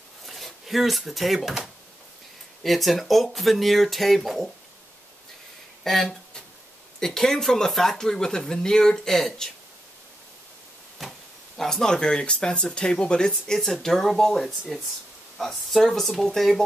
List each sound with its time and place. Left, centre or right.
0.3 s speech: centre
5.9 s speech: centre
11.0 s speech: centre